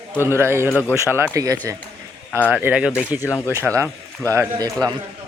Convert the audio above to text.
বন্ধুরা, এই হলো গোশালা, ঠিক আছে। আর এর আগেও দেখিয়েছিলাম গোশালা, বা দেখলাম।